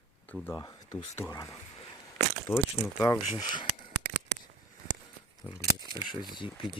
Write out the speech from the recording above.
Туда, в ту сторону. Точно так же ж. Рулетка щось.